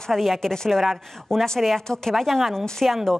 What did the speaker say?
Cofradía quiere celebrar una serie de actos que vayan anunciando.